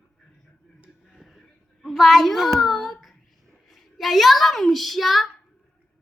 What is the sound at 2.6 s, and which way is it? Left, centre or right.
Child singing, centre.